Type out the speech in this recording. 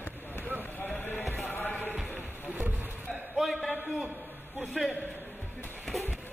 Oi, aku kursi.